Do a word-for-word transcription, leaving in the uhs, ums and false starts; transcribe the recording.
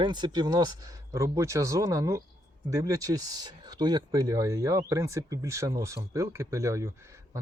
Принципі, в нас робоча зона, ну, дивлячись, хто як пиляє. Я, в принципі, більше носом пилки пиляю.